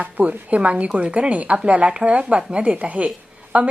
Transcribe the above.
नागपूर. हेमांगी कुलकर्णी आपल्याला ठळक बातम्या देत आहे.